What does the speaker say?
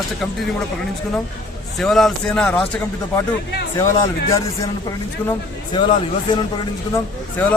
రాష్ట్ర కమిటీని కూడా ప్రకటించుకున్నాం. సేవాలాల్ సేన రాష్ట్ర కమిటీతో పాటు సేవాలాల్ విద్యార్థి సేనను ప్రకటించుకున్నాం, సేవాలాల్ యువసేనను ప్రకటించుకున్నాం, సేవాలాల్.